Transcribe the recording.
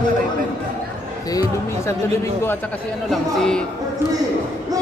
Si Santo Domingo at saka si ano lang, si.